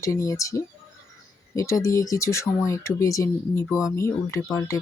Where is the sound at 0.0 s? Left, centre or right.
Centre.